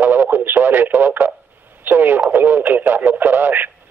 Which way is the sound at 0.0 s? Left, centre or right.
Right.